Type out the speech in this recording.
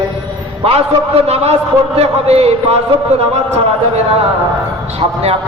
পাঁচ ওয়াক্ত নামাজ পড়তে হবে, পাঁচ ওয়াক্ত নামাজ ছাড়া যাবে না। সামনে।